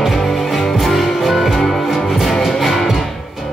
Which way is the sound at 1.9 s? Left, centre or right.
Centre.